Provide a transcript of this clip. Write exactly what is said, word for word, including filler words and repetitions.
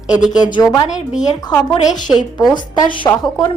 এদিকে জোভানের বিয়ের খবরে সেই পোস্ট তার সহকর্মী।